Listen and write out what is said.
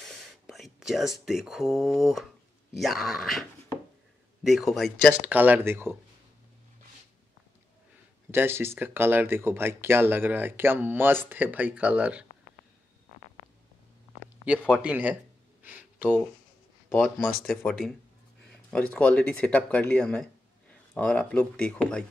भाई जस्ट देखो या देखो भाई, जस्ट कलर देखो, जस्ट इसका कलर देखो भाई, क्या लग रहा है, क्या मस्त है भाई कलर। ये 14 है तो बहुत मस्त है 14। और इसको ऑलरेडी सेटअप कर लिया मैं। और आप लोग देखो भाई।